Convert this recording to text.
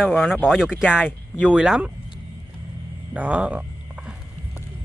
Nó bỏ vô cái chai, vui lắm. Đó.